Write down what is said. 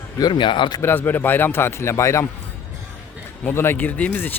Diyorum ya, artık biraz böyle bayram tatiline, bayram moduna girdiğimiz için.